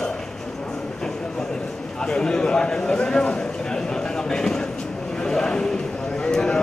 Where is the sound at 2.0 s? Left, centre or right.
Centre.